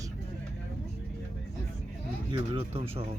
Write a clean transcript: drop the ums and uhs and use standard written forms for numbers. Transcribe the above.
দ্বিতীয় বৃহত্তম শহর।